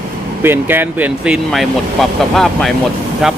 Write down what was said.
เปลี่ยนแกนเปลี่ยนซีลใหม่หมด ปรับสภาพใหม่หมดครับ